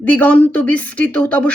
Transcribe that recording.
দিগন্ত বিস্তৃত তব।